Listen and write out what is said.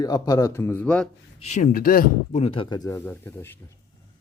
Aparatımız var. Şimdi de bunu takacağız arkadaşlar.